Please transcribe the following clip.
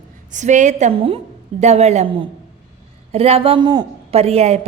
శ్వేతము ధవళము. రవము పర్యాయ.